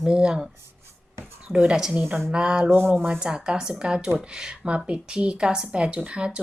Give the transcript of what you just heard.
เนื่อง โดยดัชนีดอลลาร์ร่วงลงมาจาก 99 จุด มาปิดที่ 98.5 จุด